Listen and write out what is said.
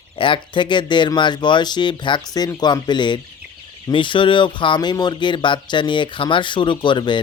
1 থেকে 1.5 মাস বয়সী vaccine complete মিশরীয় ফাওমি মুরগির বাচ্চা নিয়ে খামার শুরু করবেন।